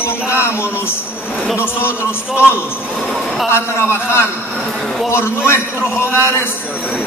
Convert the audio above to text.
Pongámonos nosotros todos a trabajar por nuestros hogares.